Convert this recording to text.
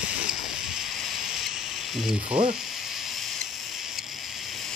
نضيفوه.